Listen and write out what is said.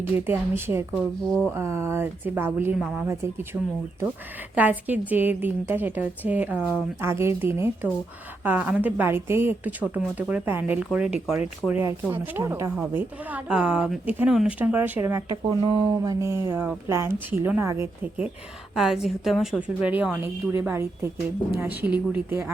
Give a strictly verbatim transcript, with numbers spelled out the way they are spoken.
ভিডিওতে আমি শেয়ার করব যে বাবুলির মামা ভাতের কিছু মুহূর্ত। তো আজকে যে দিনটা সেটা হচ্ছে আগের দিনে। তো আমাদের বাড়িতেই একটু ছোটো মতো করে প্যান্ডেল করে ডেকোরেট করে আর কি অনুষ্ঠানটা হবে। এখানে অনুষ্ঠান করার সেরকম একটা কোনো মানে প্ল্যান ছিল না আগের থেকে, যেহেতু আমার শ্বশুরবাড়ি অনেক দূরে বাড়ির থেকে, শিলিগুড়িতে।